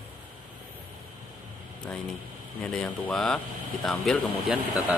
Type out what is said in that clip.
Nah, ini ada yang tua, kita ambil kemudian kita taruh.